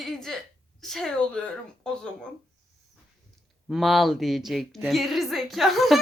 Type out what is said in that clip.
İyice şey oluyorum o zaman. Mal diyecektim. Geri zekalı.